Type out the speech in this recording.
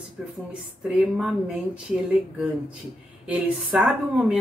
Esse perfume extremamente elegante. Ele sabe o momento.